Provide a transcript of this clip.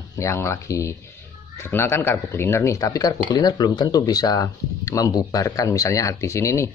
Yang lagi terkenal kan karbo cleaner nih, tapi karbo cleaner belum tentu bisa membubarkan. Misalnya di sini nih.